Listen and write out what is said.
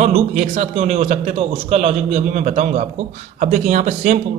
Loop एक साथ क्यों नहीं हो सकते, तो उसका लॉजिक भी अभी मैं बताऊंगा आपको। अब देखिए यहाँ पे सेम।